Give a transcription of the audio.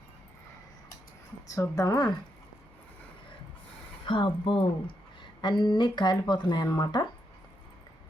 చూద్దామా? అబ్బో, అన్నీ కాలిపోతున్నాయి అన్నమాట.